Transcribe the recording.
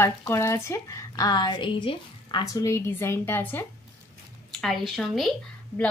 Work করা আছে। আর এই যে আঁচলে এই ডিজাইনটা আছে, আর এর সঙ্গেই।